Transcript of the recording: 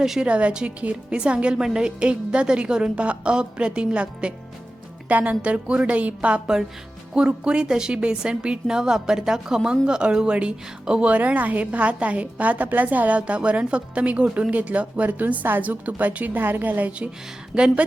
अशी रव्याची खीर. मी सांगेल मंडळी, एकदा तरी करून पहा, अप्रतिम लागते. त्यानंतर कुरडई, पापड, कुरकुरीत अशी बेसन पीठ न वापरता खमंग अळूवडी, वरण आहे, भात आहे. भात आपला झाला होता, वरण फक्त मी घोटून घेतलं. वरतून साजूक तुपाची धार घालायची. गणपती.